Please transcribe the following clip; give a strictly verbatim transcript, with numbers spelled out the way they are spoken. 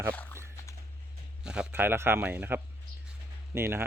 ครับ นะครับ ขายราคาใหม่นะครับ นี่นะฮะ